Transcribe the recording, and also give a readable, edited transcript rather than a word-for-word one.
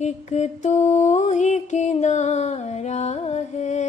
एक तू ही किनारा है।